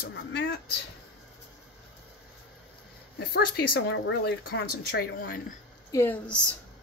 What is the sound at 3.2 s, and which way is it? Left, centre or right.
Speech, left.